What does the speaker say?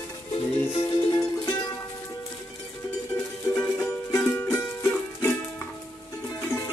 Please.